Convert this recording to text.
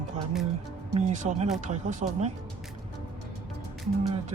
ขวามือมีซองให้เราถอยเข้าซองไหม น่าจะ